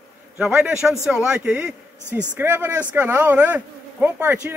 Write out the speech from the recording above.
Já vai deixando seu like aí, se inscreva nesse canal, né? Compartilhe.